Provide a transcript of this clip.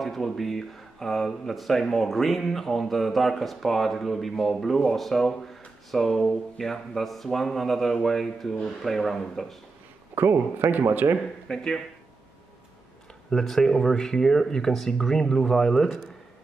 It will be, let's say, more green. On the darkest part, it will be more blue or so. So yeah, that's one another way to play around with those. Cool. Thank you, Maciej. Thank you. Let's say over here you can see green, blue, violet.